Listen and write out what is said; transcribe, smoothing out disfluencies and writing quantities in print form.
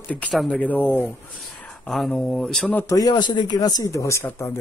って来たんだけど、その問い合わせで気がついてほしかったんだ。